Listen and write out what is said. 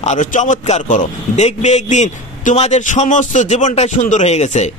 আরো চমৎকার করো। দেখবে একদিন তোমাদের সমস্ত জীবনটাই সুন্দর হয়ে গেছে।